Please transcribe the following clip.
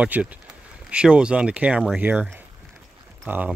Much it shows on the camera here.